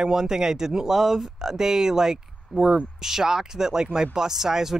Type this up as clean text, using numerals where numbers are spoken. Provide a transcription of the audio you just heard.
One thing I didn't love, they like were shocked that like my bust size would